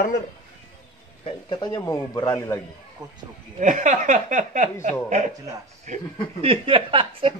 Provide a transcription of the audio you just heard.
Karena katanya mau beralih lagi. Koclok ya. Iso. Jelas. Iya.